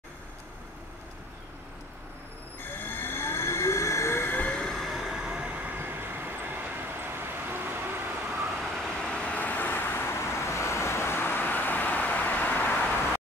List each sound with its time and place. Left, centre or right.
2.8 s train: left
4.4 s train: centre
4.6 s train: centre; by 5.8 s right
5.8 s vehicle: right
8.5 s vehicle: centre; by 12.9 s left